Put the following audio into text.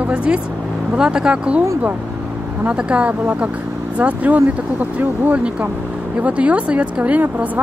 Вот здесь была такая клумба, она такая была, как заостренный, такой, как треугольником. И вот ее в советское время прозвали.